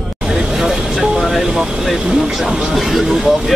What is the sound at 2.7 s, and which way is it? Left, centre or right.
Speech, centre.